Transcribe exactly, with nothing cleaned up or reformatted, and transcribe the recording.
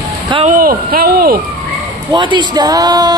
Kawo! Kawo! What is that?